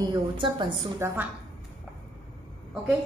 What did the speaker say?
有这本书的话，OK。